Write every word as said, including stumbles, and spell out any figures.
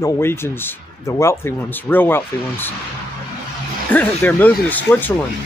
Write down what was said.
Norwegians, the wealthy ones, real wealthy ones, they're moving to Switzerland.